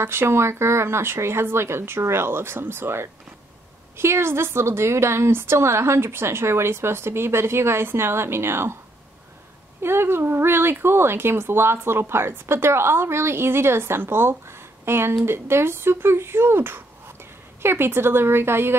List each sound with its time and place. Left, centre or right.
0.0 s speech: right
9.8 s speech: right